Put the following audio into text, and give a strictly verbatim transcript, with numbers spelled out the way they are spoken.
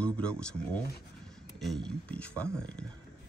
Lube it up with some oil and you be fine.